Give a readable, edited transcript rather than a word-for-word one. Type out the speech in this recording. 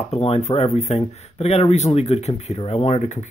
Of the line for everything, but I got a reasonably good computer. I wanted a computer.